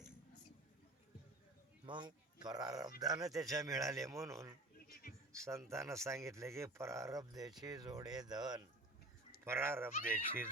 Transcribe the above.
मग परारब्धानं त्याच्या मिळाले म्हणून संतांना सांगितले की परारब्धेची जोडे धन, परारब्धेची.